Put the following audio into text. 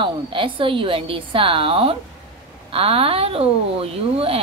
S-O-U-N-D, sound. R-O-U-N-D.